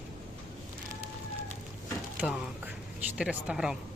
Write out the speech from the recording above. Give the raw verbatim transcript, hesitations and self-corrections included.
Так, чотириста грам.